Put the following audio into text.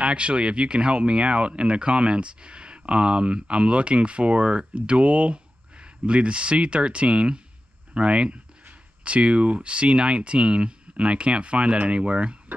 Actually, if you can help me out in the comments, I'm looking for dual, I believe the C13, right, to C19, and I can't find that anywhere.